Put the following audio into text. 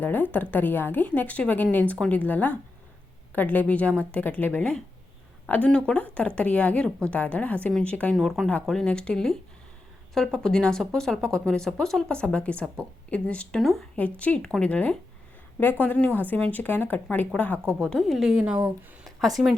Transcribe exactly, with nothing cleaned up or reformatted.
ಇದ್ದಾಳೆ ತರ್ತರಿಯಾಗಿ. ನೆಕ್ಸ್ಟ್ ಇವಾಗ ನೆನೆಸ್ಕೊಂಡಿದ್ಲಲ್ಲ ಕಡಲೆ ಬೀಜ ಮತ್ತು ಕಡಲೆಬೇಳೆ, ಅದನ್ನು ಕೂಡ ತರ್ತರಿಯಾಗಿ ರುಬ್ಕೋತಾ ಇದ್ದಾಳೆ. ಹಸಿಮೆಣ್ಸಿಕಾಯಿ ನೋಡ್ಕೊಂಡು ಹಾಕ್ಕೊಳ್ಳಿ. ನೆಕ್ಸ್ಟ್ ಇಲ್ಲಿ ಸ್ವಲ್ಪ ಪುದೀನ ಸೊಪ್ಪು, ಸ್ವಲ್ಪ ಕೊತ್ತಂಬರಿ ಸೊಪ್ಪು, ಸ್ವಲ್ಪ ಸಬ್ಬಕ್ಕಿ ಸೊಪ್ಪು ಇದಿಷ್ಟನ್ನು ಹೆಚ್ಚಿ ಇಟ್ಕೊಂಡಿದ್ದಾಳೆ. ಬೇಕು ಅಂದರೆ ನೀವು ಹಸಿಮೆಣ್ಸಿಕಾಯಿನ ಕಟ್ ಮಾಡಿ ಕೂಡ ಹಾಕ್ಕೋಬೋದು. ಇಲ್ಲಿ ನಾವು ಹಸಿಮೆಣ್ಸಿಕಾಯಿ.